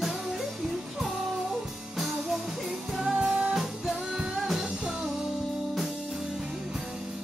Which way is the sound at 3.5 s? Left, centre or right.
Centre.